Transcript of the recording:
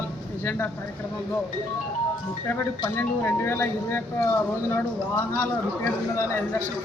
Agenda కార్యక్రమంలో 31/12/2021 రోజు నాడు వాహనాల రిపేర్ ఉన్నదని 5 లక్షలు.